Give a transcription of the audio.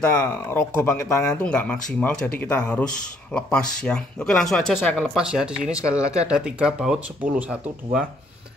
Kita rogoh pakai tangan itu nggak maksimal, jadi kita harus lepas ya. Oke, langsung aja saya akan lepas ya. Di sini sekali lagi ada 3 baut 10, 1, 2,